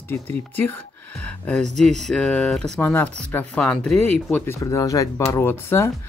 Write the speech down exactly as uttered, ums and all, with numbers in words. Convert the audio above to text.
Триптих. Здесь э, космонавт в скафандре и подпись «Продолжать бороться».